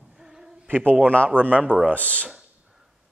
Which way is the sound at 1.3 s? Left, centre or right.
Right.